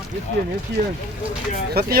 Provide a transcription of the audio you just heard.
સત્ય.